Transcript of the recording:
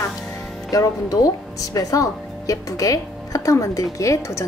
여러분도 집에서 예쁘게 사탕 만들기에 도전.